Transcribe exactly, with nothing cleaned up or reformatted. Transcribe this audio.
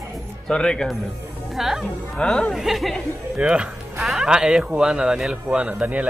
Son ricas, amigo. ¿Ah? ¿Ah? Yo. Ah, ella es cubana, Daniela es cubana. Daniela.